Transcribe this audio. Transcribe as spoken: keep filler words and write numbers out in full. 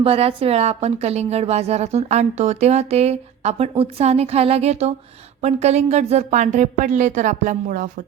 बऱ्याच वेळा आपण कलिंगड बाजारातून आणतो तेव्हा ते आपण उत्साहाने खायला घेतो, पण कलिंगड जर पांढरे पडले तर आपला मूड ऑफ होतो.